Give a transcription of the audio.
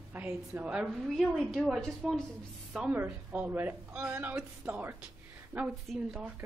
I hate snow. I really do. I just want it to be summer already. Oh, now it's dark. Now it's even darker.